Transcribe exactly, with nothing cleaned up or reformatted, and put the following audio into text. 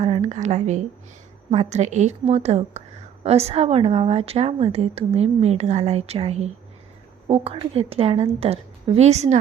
घालावे. मात्र एक मोदक असा बनवावा ज्यामध्ये तुम्ही मीठ घालायचे आहे. उकड घेतल्यानंतर वीस.